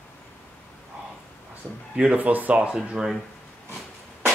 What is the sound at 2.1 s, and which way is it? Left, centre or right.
Speech, right.